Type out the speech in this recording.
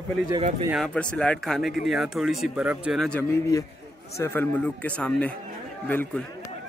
वाली जगह पे यहाँ पर स्लाइड खाने के लिए यहाँ थोड़ी सी बर्फ़ जो है ना जमी हुई है सैफुल मुलूक के सामने बिल्कुल।